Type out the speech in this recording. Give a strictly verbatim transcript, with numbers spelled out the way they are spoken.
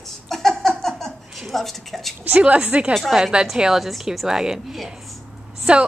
She loves to catch flies. She loves to catch flies. That tail just keeps wagging. Yes. So.